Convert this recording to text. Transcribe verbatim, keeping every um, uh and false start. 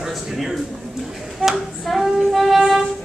Hurts the ears.